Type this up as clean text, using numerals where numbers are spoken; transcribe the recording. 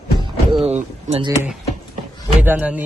म्हणजे वेदांत आणि.